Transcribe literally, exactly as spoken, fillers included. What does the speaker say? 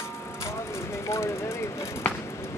Bothers me more than anything.